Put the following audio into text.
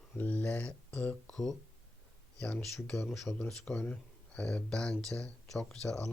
LIQ, yani şu görmüş olduğunuz coin'in bence çok güzel alım.